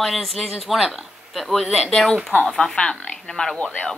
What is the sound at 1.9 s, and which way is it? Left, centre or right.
Speech, centre.